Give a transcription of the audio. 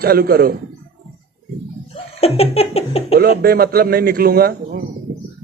चालू करो। बोलो अब बेमतलब नहीं निकलूंगा।